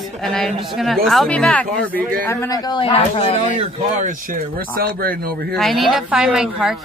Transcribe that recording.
And I'm just gonna. I'll be back. Car, I'm gonna go lay down for a little bit. Lay down your car and shit. We're celebrating over here. I need to find my car.